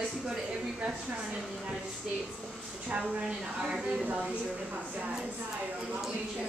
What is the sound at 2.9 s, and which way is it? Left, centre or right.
Speech, centre.